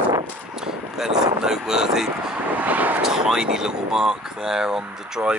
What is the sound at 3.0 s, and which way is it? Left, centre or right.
Speech, centre.